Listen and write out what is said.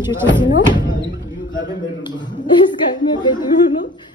ཅོ་ཅེས་ཨིན་ནོག། इस घर में बेडरूम ནོག།